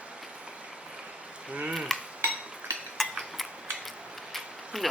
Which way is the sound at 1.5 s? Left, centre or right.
Right.